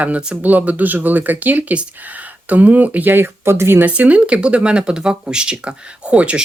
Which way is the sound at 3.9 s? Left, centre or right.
Right.